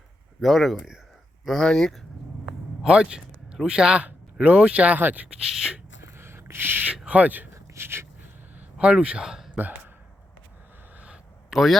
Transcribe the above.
Dobra, gonie. Mechanik. Chodź, Lusia. Lusia, chodź. Chodź. Chodź, Lusia. O ja.